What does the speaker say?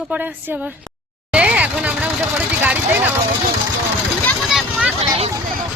পরে আসছি আবার। এখন আমরা উঠে পড়েছি গাড়িতে।